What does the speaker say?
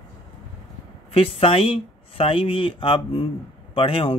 फिर साई, साई भी आप पढ़े होंगे।